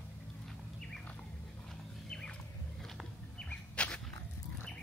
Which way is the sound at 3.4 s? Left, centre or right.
Centre.